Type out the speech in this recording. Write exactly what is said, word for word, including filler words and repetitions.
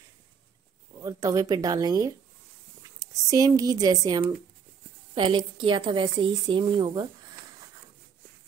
और तवे पे डालेंगे। सेम घी जैसे हम पहले किया था वैसे ही सेम ही होगा।